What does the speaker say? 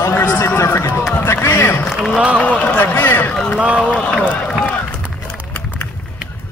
All your sins are forgiven. Takbir! Allahu Akbar. Takbir! Allahu Akbar.